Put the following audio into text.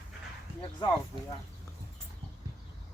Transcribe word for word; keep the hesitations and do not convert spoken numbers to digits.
Як завжди, я.